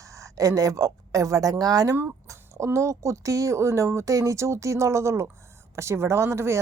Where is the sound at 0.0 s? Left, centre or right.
Right.